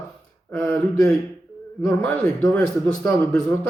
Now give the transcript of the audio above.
людей нормальних довести до стану без рота.